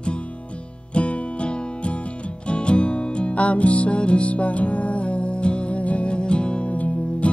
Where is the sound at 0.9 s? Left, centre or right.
Left.